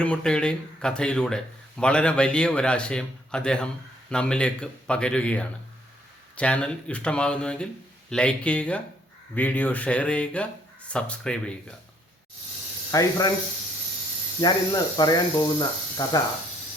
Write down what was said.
കോഴിമുട്ടയുടെയും കഥയിലൂടെ വളരെ വലിയ ഒരാശയം അദ്ദേഹം നമ്മിലേക്ക് പകരുകയാണ്. ചാനൽ ഇഷ്ടമാകുന്നുവെങ്കിൽ ലൈക്ക് ചെയ്യുക, വീഡിയോ ഷെയർ ചെയ്യുക, സബ്സ്ക്രൈബ് ചെയ്യുക. ഹായ് ഫ്രണ്ട്സ്, ഞാൻ ഇന്ന് പറയാൻ പോകുന്ന കഥ.